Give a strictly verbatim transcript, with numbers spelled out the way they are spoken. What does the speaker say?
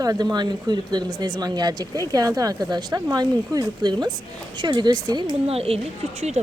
Maymun kuyruklarımız ne zaman gelecek diye geldi arkadaşlar. Maymun kuyruklarımız şöyle göstereyim. Bunlar elli, küçüğü de.